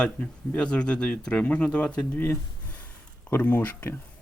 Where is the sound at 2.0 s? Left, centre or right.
Left.